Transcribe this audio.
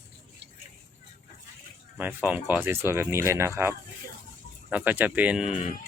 ไม้ฟอร์มกอสวยๆแบบนี้เลยนะครับ แล้วก็จะเป็น